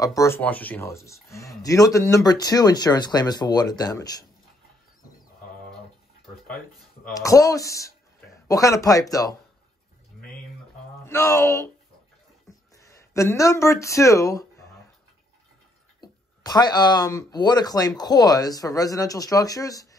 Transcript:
Are burst washing machine hoses. Do you know what the number 2 insurance claim is for water damage? Burst pipes? Close. Damn. What kind of pipe, though? Main. No. The number 2 water claim cause for residential structures